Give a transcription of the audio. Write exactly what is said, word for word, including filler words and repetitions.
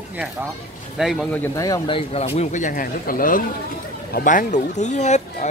Nha. Đó. Đây mọi người nhìn thấy không? Đây là nguyên một cái gian hàng rất là lớn. Họ bán đủ thứ hết.